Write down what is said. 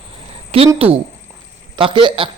কিন্তু তাকে।